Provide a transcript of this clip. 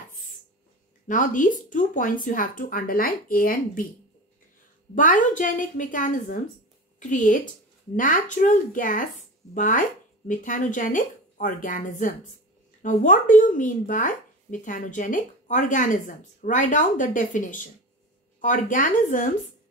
Now these 2 points you have to underline, A and B. Biogenic mechanisms create natural gas by methanogenic organisms. Now what do you mean by methanogenic organisms? Write down the definition. Organisms